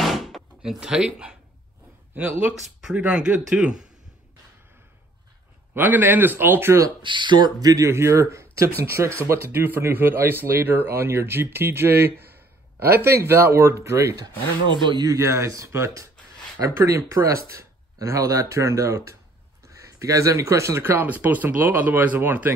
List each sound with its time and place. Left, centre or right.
0.0 s door: centre
2.6 s speech: centre
5.8 s speech: right
7.0 s speech: right
7.6 s speech: right
14.7 s speech: right
15.2 s speech: right